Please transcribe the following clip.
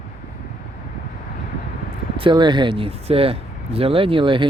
Це легені, це зелені легені.